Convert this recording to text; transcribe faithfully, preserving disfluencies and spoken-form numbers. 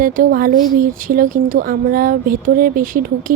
তো ভালোই ভিড় ছিল, কিন্তু আমরা ভেতরে বেশি ঢুকি।